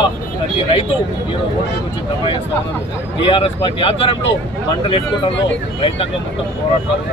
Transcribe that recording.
ప్రతి రైతు ఈరోజు రోడ్డు మీద వచ్చి ధర్నా చేస్తా ఉన్నారు. టీఆర్ఎస్ పార్టీ ఆధ్వర్యంలో మండల హెడ్ క్వార్టర్లో రైతాంగం మొత్తం పోరాడుతూ ఉన్నారు.